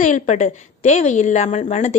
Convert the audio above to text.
செயல்படு. தேவையில்லாமல் மனதை